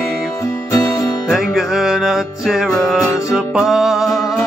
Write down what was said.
Ain't gonna tear us apart.